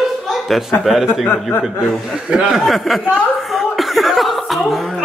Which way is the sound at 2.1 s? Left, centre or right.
Centre.